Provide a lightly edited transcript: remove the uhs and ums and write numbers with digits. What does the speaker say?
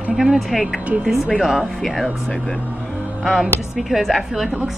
I think I'm gonna take this wig off. Yeah, it looks so good. Just because I feel like it looks